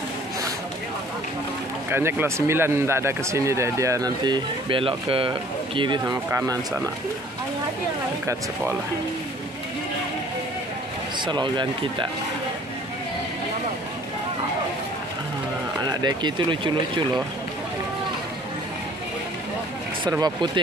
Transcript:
Kayaknya kelas 9 tidak ada ke sini deh, dia nanti belok ke kiri sama kanan sana. Dekat sekolah. Slogan kita. Anak Deki itu lucu-lucu loh. Serba putih.